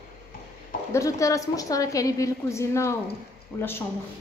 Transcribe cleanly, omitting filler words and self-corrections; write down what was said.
درتو تراس مشترك يعني بين الكوزينة و la chambre.